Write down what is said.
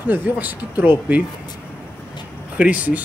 Υπάρχουν δύο βασικοί τρόποι χρήσης.